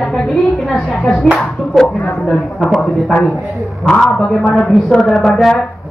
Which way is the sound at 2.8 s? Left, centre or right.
Centre.